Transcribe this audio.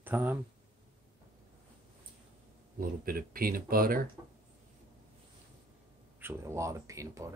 Time. A little bit of peanut butter. Actually, a lot of peanut butter.